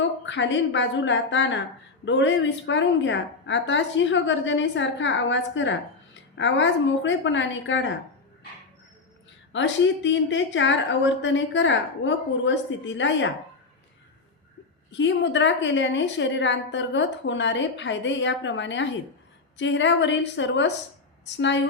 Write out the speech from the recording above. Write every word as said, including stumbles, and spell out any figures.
खालील बाजूला ताणा. डोळे विस्फारून घ्या. आता सिंहगर्जनेसारखा आवाज करा. आवाज मोकळेपणाने काढा. अशी तीन ते चार आवर्तने करा व पूर्वस्थितीला या. ही मुद्रा केल्याने शरीरांतर्गत होणारे फायदे याप्रमाणे आहेत. चेहऱ्यावरील सर्व स्नायू.